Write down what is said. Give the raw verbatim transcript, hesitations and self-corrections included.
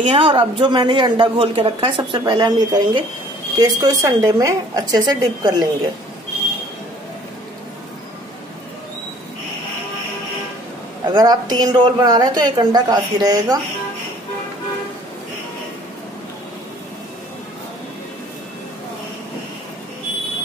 और अब जो मैंने ये अंडा घोल के रखा है, सबसे पहले हम ये करेंगे कि इसको इस अंडे में अच्छे से डिप कर लेंगे। अगर आप तीन रोल बना रहे हैं तो एक अंडा काफी रहेगा।